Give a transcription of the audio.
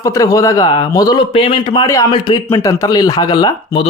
ಆಸ್ಪತ್ರೆಗೆ ಹೋದಾಗ ಮೊದಲು ಪೇಮೆಂಟ್ ಮಾಡಿ ಆಮೇಲೆ ಟ್ರೀಟ್ಮೆಂಟ್ ಅಂತಾರಲ್ಲ, ಇಲ್ಲಿ ಹಾಗಲ್ಲ. ಮೊದಲು.